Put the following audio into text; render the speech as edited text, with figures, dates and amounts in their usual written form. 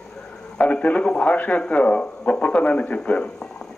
అని తెలుగు భాష యొక్క గొప్పతనాన్ని చెప్పారు.